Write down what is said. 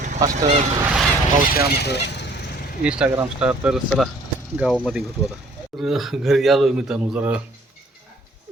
Fast Pawase आमचं Instagram star. तर चला, गावामध्ये भेटू आता. तर घरी आलो मित्रांनो जरा.